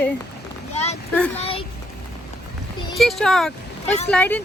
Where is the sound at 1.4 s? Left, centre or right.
Centre.